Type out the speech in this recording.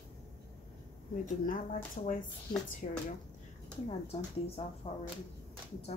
We do not like to waste material. I think I dumped these off already.